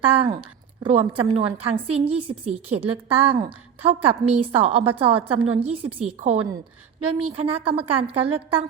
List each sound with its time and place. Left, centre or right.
0.1 s a woman's voice: right